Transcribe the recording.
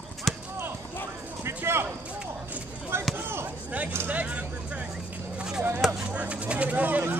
Pitch up.